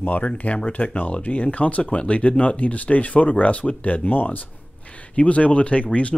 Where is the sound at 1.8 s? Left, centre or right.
Left.